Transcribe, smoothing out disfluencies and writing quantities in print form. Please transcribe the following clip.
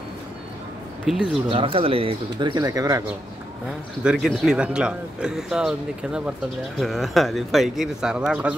పిల్లి చూడు. దొరకదులే నీకు. దొరికిందా కెమెరాకు? దొరికింది నీ దాంట్లో. తిరుగుతా ఉంది, కింద పడుతుంది. అది పైకి సరదా కోసం.